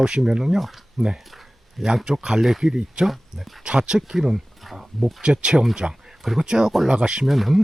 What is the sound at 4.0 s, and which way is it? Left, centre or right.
Speech, centre.